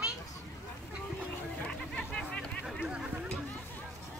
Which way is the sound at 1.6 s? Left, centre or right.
Centre.